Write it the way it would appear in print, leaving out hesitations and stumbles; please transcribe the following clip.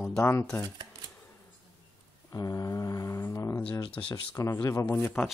Dante. Mam nadzieję, że to się wszystko nagrywa, bo nie patrzę.